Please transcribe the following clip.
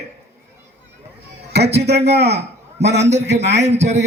ఖచ్చితంగా మనందరికీ న్యాయం జరిగే.